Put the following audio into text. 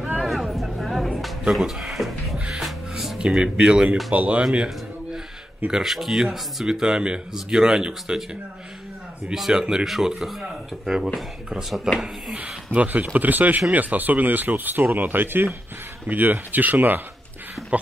Так вот, с такими белыми полами, горшки с цветами, с геранью, кстати, висят на решетках. Такая вот красота. Да, кстати, потрясающее место, особенно если вот в сторону отойти, где тишина.